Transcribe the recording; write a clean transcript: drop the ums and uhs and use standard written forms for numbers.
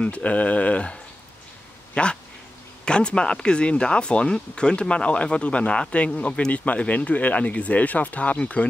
Und ja, ganz mal abgesehen davon könnte man auch einfach drüber nachdenken, ob wir nicht mal eventuell eine Gesellschaft haben können,